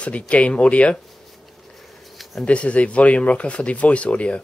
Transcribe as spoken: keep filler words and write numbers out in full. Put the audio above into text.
For the game audio, and this is a volume rocker for the voice audio.